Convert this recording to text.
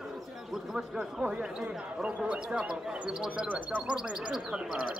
قلت ما تلقاش خوه يعني روبو واحد آخر في موديل واحد آخر ما يخدمش خدمة.